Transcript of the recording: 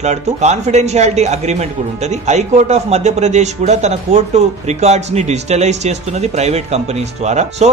మాట్లాడుతూ confidentiality agreement కూడా ఉంటది. High court of Madhya Pradesh కూడా తన కోర్టు రికార్డ్స్ ని డిజిటలైజ్ చేస్తున్నది ప్రైవేట్ కంపెనీస్ ద్వారా. సో